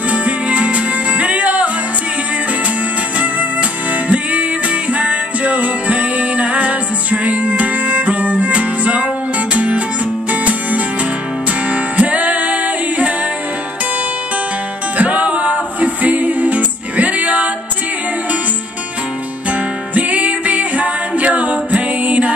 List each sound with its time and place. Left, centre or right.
0.1 s music: right
4.1 s music: right
11.7 s music: right
15.0 s music: right
19.9 s music: right